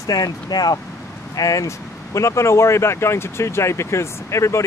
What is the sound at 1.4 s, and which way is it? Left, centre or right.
Speech, left.